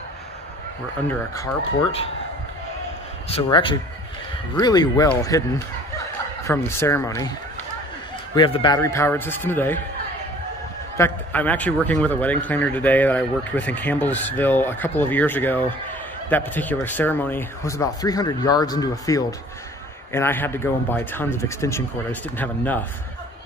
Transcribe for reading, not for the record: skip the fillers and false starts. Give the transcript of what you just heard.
We're under a carport, so we're actually really well hidden from the ceremony. We have the battery powered system today. In fact, I'm actually working with a wedding planner today that I worked with in Campbellsville a couple of years ago. That particular ceremony was about 300 yards into a field, and I had to go and buy tons of extension cord. I just didn't have enough.